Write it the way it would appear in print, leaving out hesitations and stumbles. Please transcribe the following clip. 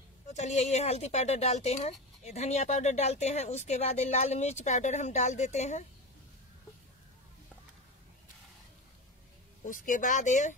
तो चलिए ये हल्दी पाउडर डालते हैं, ये धनिया पाउडर डालते हैं, उसके बाद ये लाल मिर्च पाउडर हम डाल देते हैं। उसके बाद ये